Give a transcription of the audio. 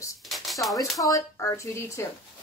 So I always call it R2-D2.